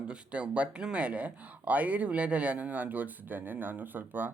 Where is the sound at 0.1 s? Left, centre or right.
Centre.